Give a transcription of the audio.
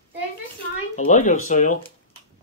There's a sign. A Lego sale.